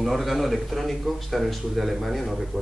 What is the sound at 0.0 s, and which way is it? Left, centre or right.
A man's voice, centre.